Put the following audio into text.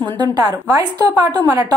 ముందుంటారు. వయసుతో పాటు మన